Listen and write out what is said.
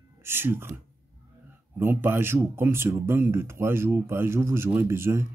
Sucre. Donc par jour, comme c'est le bain de 3 jours, par jour, vous aurez besoin.